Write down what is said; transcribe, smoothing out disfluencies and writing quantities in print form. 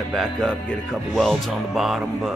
Back up, get a couple welds on the bottom, but